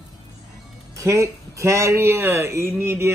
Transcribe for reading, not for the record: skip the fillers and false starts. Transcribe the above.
Cake carrier. Ini dia.